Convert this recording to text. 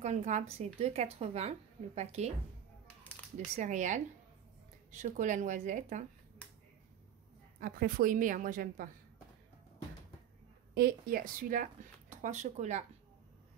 50 grammes, c'est 2,80 le paquet de céréales. Chocolat noisette. Hein. Après, faut aimer, hein, moi j'aime pas. Et il y a celui-là, 3 chocolats.